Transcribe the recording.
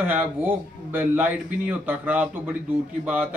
है वो लाइट भी नहीं होता ख़राब, तो बड़ी दूर की बात है।